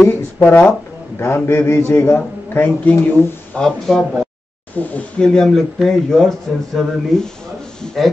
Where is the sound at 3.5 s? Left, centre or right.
Centre.